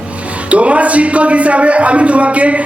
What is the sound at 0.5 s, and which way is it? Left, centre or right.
Speech, right.